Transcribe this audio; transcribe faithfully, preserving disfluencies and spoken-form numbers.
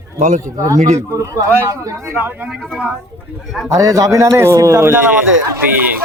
ভালো ছিল মিডিল। আরে যাবি না নে, সিট যাবি না আমাদের। বিগ।